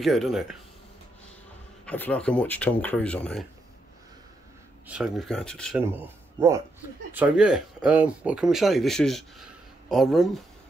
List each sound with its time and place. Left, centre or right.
0.0 s speech: centre
1.9 s speech: centre
4.8 s speech: centre